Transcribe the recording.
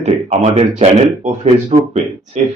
আমাদের চ্যানেল ও Facebook page.